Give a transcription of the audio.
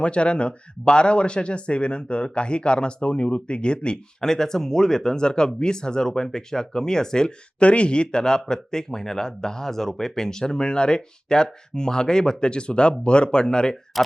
कर्मचाऱ्यानं 12 वर्षाच्या सेवेनंतर काही कारणास्तव निवृत्ती घेतली आणि त्याचं मूळ वेतन जर का 20,000 रुपयांपेक्षा कमी असेल तरीही त्याला प्रत्येक महिन्याला 10,000 रुपये पेन्शन मिळणार आहे. त्यात महागाई भत्त्याची सुद्धा भर पडणार आहे.